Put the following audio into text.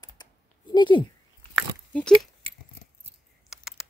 E neguinho? Vem aqui.